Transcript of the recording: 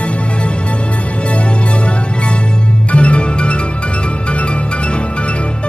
(no speech)